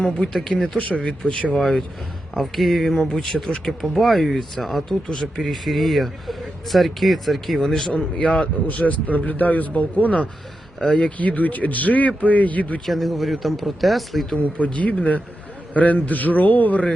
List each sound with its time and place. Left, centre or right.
0.2 s speech: centre
0.8 s speech: left
2.3 s a man's voice: centre
7.6 s speech: centre; by 12.8 s left
12.8 s a man's voice: centre
14.6 s speech: left